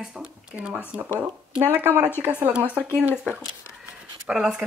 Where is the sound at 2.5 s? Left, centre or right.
Right.